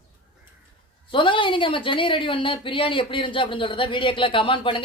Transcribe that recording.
சொந்தங்களே, இன்னைக்கு நம்ம சென்னை ரெடி பண்ண பிரியாணி எப்படி இருந்துச்சு அப்படின்னு சொல்றத வீடியோக்களை கமெண்ட் பண்ணுங்க.